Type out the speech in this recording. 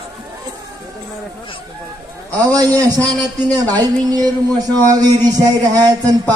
अब यहाँ सानातिना भाइ बहिनीहरू मसँग अघि रिसाइरहेका छन्।